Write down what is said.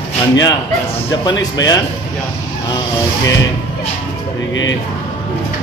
Anya. Yes. Japanese ba yan? Yeah. Ah, okay. Sige.